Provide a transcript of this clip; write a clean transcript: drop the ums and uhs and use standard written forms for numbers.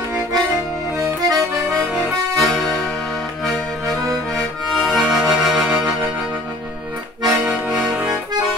(no speech)